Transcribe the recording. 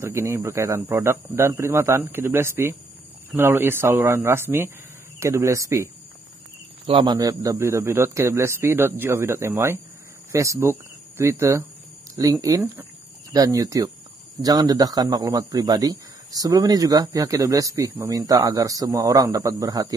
Terkini berkaitan produk dan perkhidmatan KWSP melalui saluran rasmi KWSP, laman web www.kwsp.gov.my, Facebook, Twitter, LinkedIn dan YouTube. Jangan dedahkan maklumat pribadi. Sebelum ini juga pihak KWSP meminta agar semua orang dapat berhati.